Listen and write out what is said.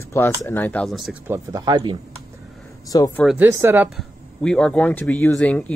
Plus and 9006 plug for the high beam. So for this setup, we are going to be using